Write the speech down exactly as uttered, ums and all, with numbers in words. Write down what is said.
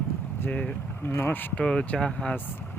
যে নষ্ট জাহাজ।